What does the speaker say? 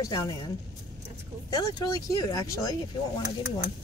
Down in. That's cool. They looked really cute, actually. If you want one, I'll give you one.